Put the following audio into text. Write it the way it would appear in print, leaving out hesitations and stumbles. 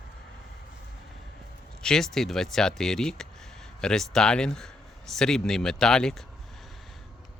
Чистий 20-й рік, рестайлінг, срібний металік.